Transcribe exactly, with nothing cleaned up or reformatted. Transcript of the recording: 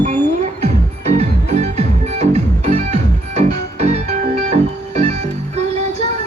Anil.